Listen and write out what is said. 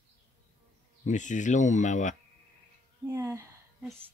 Mrs. Lawnmower. Yeah, it's